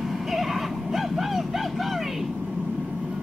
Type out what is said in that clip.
Yeah! No gold, no glory!